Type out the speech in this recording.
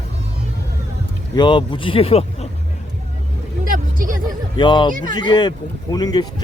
야, 무지개가. 근데 무지개 생각. 야, 무지개 보는 게 쉽지.